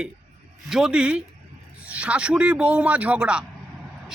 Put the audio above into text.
যদি শাশুড়ি বৌমা ঝগড়া।